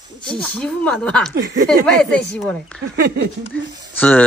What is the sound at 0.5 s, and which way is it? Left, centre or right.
Speech, centre.